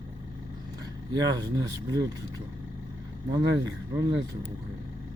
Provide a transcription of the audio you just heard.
Я ж не сплю тут. Мене ніхто не трогає.